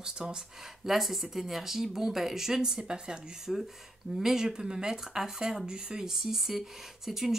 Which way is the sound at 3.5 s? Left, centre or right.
Centre.